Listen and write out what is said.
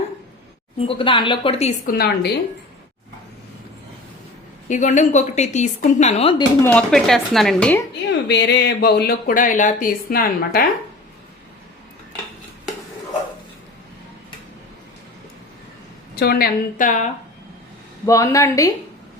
ఇంకొక దానిలో కూడా తీసుకుందామండి. ఇదిగోండి ఇంకొకటి తీసుకుంటున్నాను. దీనికి మూత పెట్టేస్తున్నానండి. వేరే బౌల్లో కూడా ఇలా తీస్తున్నాను అనమాట. చూడండి ఎంత బాగుందా అండి.